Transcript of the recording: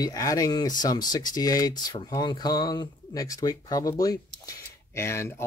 Adding some 68s from Hong Kong next week probably, and